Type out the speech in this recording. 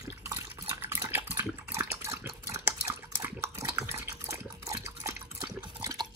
(no speech)